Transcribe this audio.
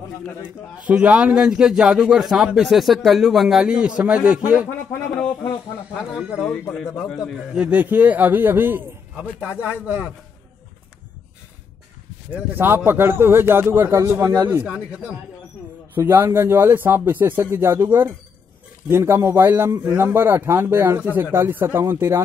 सुजानगंज के जादूगर सांप विशेषज्ञ कल्लू बंगाली इस समय देखिए, ये देखिए अभी अभी ताजा है सांप पकड़ते हुए जादूगर कल्लू बंगाली, सुजानगंज वाले सांप विशेषज्ञ जादूगर, जिनका मोबाइल नंबर 9838415793।